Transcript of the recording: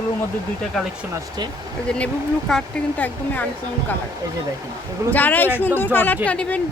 মধ্যে দুইটা কালেকশন আসছে। এই যে নেভি ব্লু কালারটা কিন্তু একদমই আনকমন কালার। এই যে দেখেন, এগুলো কিন্তু যারা এই সুন্দর কালারটা নেবেন।